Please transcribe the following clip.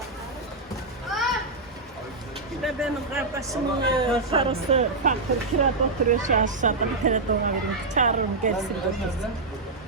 Bir de benim kardeşimin karısı fakir, kirada oturuyor şu aşağıda, bir tane de ona verin. Çağırırım gelsin götürsün.